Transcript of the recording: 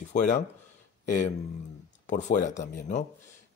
fueran por fuera también, ¿no?